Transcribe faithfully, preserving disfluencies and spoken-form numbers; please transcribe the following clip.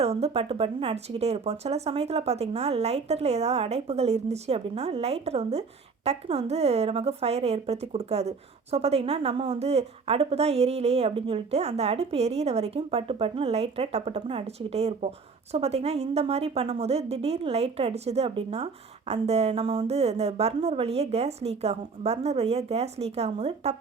வந்து பட்டு பட்டுன்னு அடிச்சுக்கிட்டே இருப்போம். சில சமயத்தில் பார்த்திங்கன்னா லைட்டரில் ஏதாவது அடைப்புகள் இருந்துச்சு அப்படின்னா லைட்டர் வந்து டக்குன்னு வந்து நமக்கு ஃபயரை ஏற்படுத்தி கொடுக்காது. ஸோ பார்த்திங்கன்னா நம்ம வந்து அடுப்பு தான் எரியலையே அப்படின்னு சொல்லிட்டு அந்த அடுப்பு எரியிற வரைக்கும் பட்டு பட்டுன்னு லைட்டரை டப்பு டப்புன்னு அடிச்சுக்கிட்டே இருப்போம். ஸோ பார்த்திங்கன்னா இந்த மாதிரி பண்ணும்போது திடீர்னு லைட்டர் அடிச்சுது அப்படின்னா அந்த நம்ம வந்து அந்த பர்னர் வழியே கேஸ் லீக் ஆகும். பர்னர் வழியாக கேஸ் லீக் ஆகும்போது டப்.